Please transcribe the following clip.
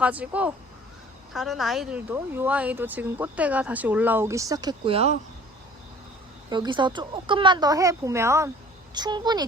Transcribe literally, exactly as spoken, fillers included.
가지고 다른 아이들도, 요 아이도 지금 꽃대가 다시 올라오기 시작했고요. 여기서 조금만 더 해보면 충분히.